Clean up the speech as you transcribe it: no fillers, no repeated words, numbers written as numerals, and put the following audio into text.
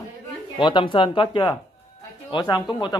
Bộ Tam Sơn có chưa? Ủa sao không cúng bộ Tam?